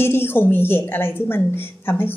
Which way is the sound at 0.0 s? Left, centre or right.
Left.